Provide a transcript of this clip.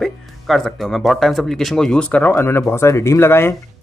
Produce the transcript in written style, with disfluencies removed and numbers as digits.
पे कर सकते हो। मैं बहुत टाइम से एप्लीकेशन को यूज़ कर रहा हूँ और मैंने बहुत सारे रिडीम लगाए हैं।